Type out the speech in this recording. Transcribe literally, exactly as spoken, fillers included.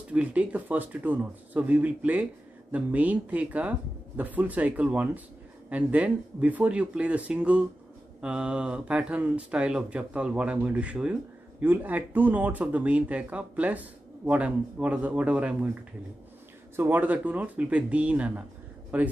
We'll take the first two notes. So we will play the main theka, the full cycle once, and then before you play the single uh, pattern style of Jhaptal, what I'm going to show you, you will add two notes of the main theka plus what I'm what are the whatever I'm going to tell you. So what are the two notes? We'll play Di Nana. For example.